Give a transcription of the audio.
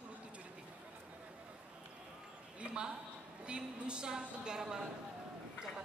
7 detik. 5. Tim Nusa Tenggara Barat. Catatan.